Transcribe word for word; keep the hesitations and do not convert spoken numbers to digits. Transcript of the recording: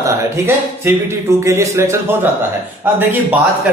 है, ठीक है, सीबीटी टू के लिए सिलेक्शन हो जाता है। अब देखिए बात कर।